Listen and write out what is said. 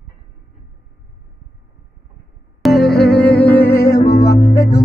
Baba.